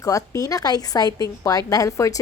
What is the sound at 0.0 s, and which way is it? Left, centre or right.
A woman's voice, left.